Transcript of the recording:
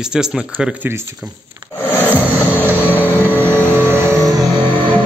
Естественно, к характеристикам.